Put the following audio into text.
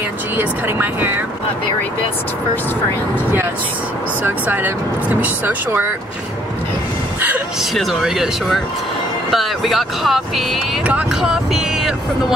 Angie is cutting my hair. My very best first friend. Yes. So excited. It's gonna be so short. She doesn't want me to get it short. But we got coffee. Got coffee from the one.